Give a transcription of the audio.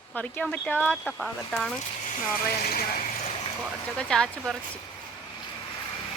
പറിക്കാൻ പറ്റാത്ത ഭാഗത്താണ് നിറയെ നിൽക്കുന്നത്. കുറച്ചൊക്കെ ചാച്ച് പറിച്ച്.